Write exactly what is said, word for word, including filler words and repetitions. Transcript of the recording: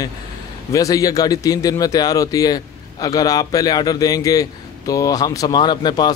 वैसे ये गाड़ी तीन दिन में तैयार होती है। अगर आप पहले आर्डर देंगे तो हम सामान अपने पास।